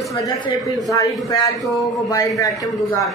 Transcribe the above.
इस वजह से फिर सारी दोपहर को वो बाहर बैठ के हम गुजार।